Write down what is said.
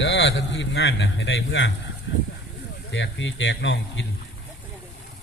เด้อทั้งทีมงานนะให้ได้เมื่อ แจกพี่แจกน้องกิน